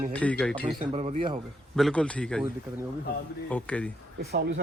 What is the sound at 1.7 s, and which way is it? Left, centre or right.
Speech, centre.